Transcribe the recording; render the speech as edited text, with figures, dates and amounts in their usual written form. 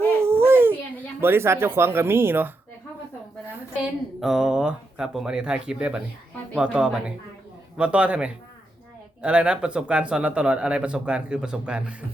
เปลี่ยนแต่ยังไม่ บริษัทเจ้าของก็มีเนาะ แต่เข้าผสมไปแล้วมันเป็น อ๋อครับผมอันนี้ถ่ายคลิปได้บัดนี้ ว่าต่อบัดนี้ ว่าต่อใช่ไหม อะไรนะประสบการณ์สอนเราตลอดอะไรประสบการณ์คือประสบการณ์